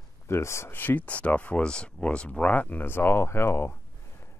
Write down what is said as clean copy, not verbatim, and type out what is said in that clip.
This sheet stuff was rotten as all hell.